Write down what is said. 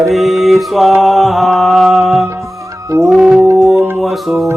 रे स्वाहा। ॐ वसो।